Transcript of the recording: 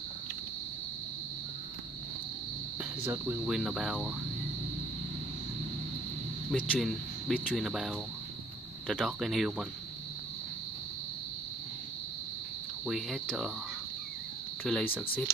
Just win-win about between about the dog and human. We had a relationship.